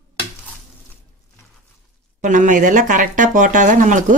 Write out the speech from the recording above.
இப்போ நம்ம இதெல்லாம் கரெக்டாக போட்டால் தான் நம்மளுக்கு.